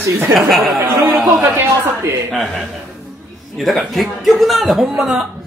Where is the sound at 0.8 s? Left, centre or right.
Centre.